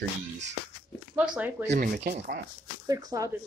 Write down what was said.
Trees. Most likely. I mean, they can't climb. They're clouded.